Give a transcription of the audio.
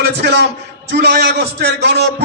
বলেছিলাম জুলাই আগস্টের গণ।